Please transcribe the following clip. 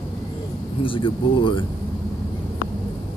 He's a good boy.